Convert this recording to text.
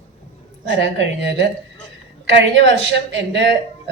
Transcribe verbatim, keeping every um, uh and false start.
വരാൻ കഴിഞ്ഞതിൽ. കഴിഞ്ഞ വർഷം എന്റെ.